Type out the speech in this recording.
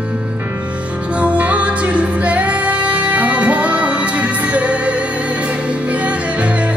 And I want you to stay. I want you to stay. Yeah.